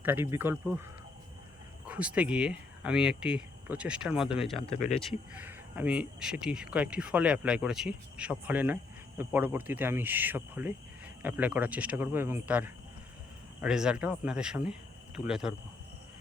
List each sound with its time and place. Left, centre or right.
0.0 s speech: centre
1.9 s speech: centre
4.5 s speech: left
4.9 s speech: centre